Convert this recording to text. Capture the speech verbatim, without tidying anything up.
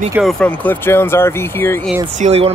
Nico from Cliff Jones R V here in Sealy.